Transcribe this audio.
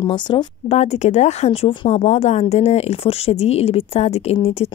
المصرف. بعد كده هنشوف مع بعض عندنا الفرشة دي اللي بتساعدك ان انت.